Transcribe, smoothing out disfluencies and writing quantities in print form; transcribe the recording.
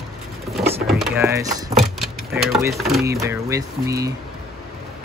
Sorry guys, bear with me, bear with me.